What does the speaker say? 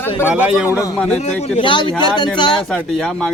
मला एवढंच म्हणायचं आहे की या तुम्ही ह्या निर्णयासाठी, ह्या.